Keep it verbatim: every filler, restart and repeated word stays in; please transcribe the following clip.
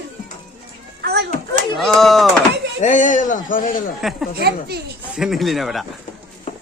ও। এই এই এলাম সবাই গেলাম। নিলি না বেটা।